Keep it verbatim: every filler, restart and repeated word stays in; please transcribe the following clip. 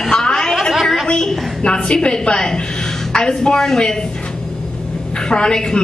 I apparently, not stupid, but I was born with chronic.